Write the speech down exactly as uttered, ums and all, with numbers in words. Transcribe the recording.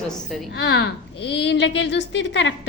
వస్తుంది. ఆ, ఈ ఇంట్లోకి వెళ్ళి చూస్తే ఇది కరెక్ట్.